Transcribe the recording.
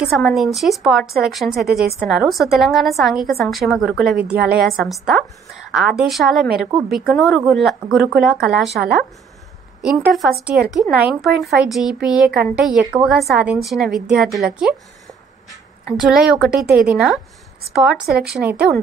సంబంధించి spot selections అయితే చేస్తున్నారు. సో తెలంగాణ సాంఘిక సంక్షేమ గురుకుల విద్యాలయ సంస్థ ఆదేశాల మేరకు బికనూరు గురుకుల కళాశాల ఇంటర్ ఫస్ట్ ఇయర్కి 9.5 GPA కంటే ఎక్కువగా సాధించిన విద్యార్థులకి జూలై 1 తేదీన స్పాట్ సెలక్షన్ అయితే ఉంటుంది.